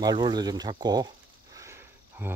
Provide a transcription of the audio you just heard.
말벌도 좀 잡고.